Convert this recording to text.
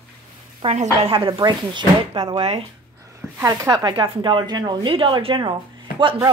Brian has a bad habit of breaking shit, by the way. Had a cup I got from Dollar General. New Dollar General. Wasn't broke.